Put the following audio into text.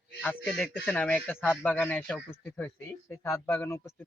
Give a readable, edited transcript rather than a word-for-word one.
আজকে দেখতেছেন আমি একটা ছাদ বাগানে এসে উপস্থিত হয়েছি। সেই ছাদ বাগানে উপস্থিত।